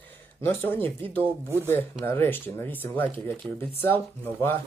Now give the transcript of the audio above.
Ну а сьогодні відео буде нарешті на 8 лайків, як і обіцяв, нова.